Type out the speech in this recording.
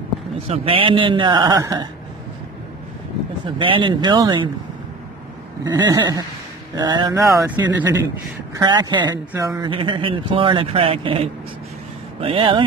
This abandoned building. I don't know, it seems there's any crackheads over here in Florida, crackheads. But yeah, look.